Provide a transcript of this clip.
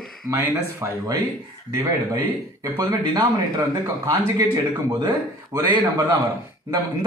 Minus 5y divide by, எப்போதுமே denominator வந்து conjugate எடுக்கும்போது ஒரே நம்பர் தான் வரும். இந்த